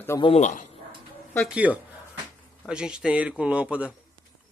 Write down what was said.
Então vamos lá. Aqui, ó, a gente tem ele com lâmpada.